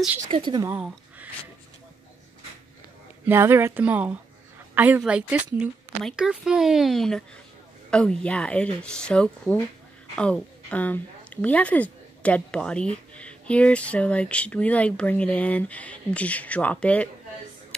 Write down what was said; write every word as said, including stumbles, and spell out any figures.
Let's just go to the mall. Now they're at the mall. I like this new microphone. Oh yeah, it is so cool. Oh, um, we have his dead body here, so like, should we like bring it in and just drop it?